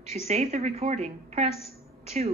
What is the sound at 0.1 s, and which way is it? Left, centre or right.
A woman's voice, right.